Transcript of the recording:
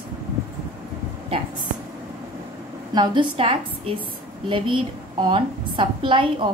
Tax. Now this tax is levied on supply of